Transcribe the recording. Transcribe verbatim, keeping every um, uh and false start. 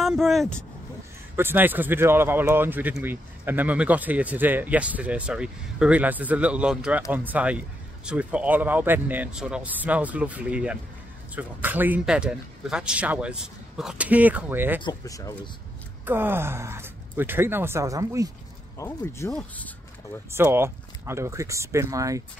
Bread. But it's nice because we did all of our laundry, didn't we? And then when we got here today, yesterday, sorry, we realised there's a little laundrette on site. So we put all of our bedding in, so it all smells lovely. And so we've got clean bedding, we've had showers, we've got takeaway. Proper showers. God, we're treating ourselves, aren't we? Are we just? So, I'll do a quick spin my